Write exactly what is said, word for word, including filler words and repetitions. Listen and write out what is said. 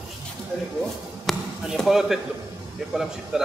תן לי פה, אני יכול לתת לו, אני יכול להמשיך את.